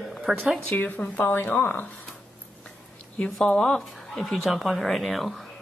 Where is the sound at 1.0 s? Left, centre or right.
Left.